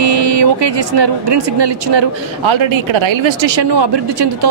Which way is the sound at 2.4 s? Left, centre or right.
Right.